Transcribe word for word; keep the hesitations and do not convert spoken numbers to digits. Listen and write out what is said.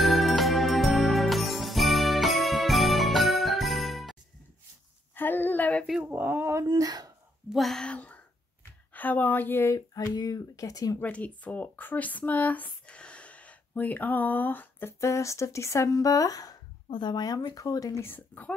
Hello everyone. Well, how are you? Are you getting ready for Christmas? We are the first of December, although I am recording this quite